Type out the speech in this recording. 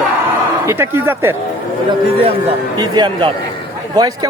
এটা কি জাতের? এটা ফ্রিজিয়ান জাত। ফ্রিজিয়ান জাত। বয়স কেমন?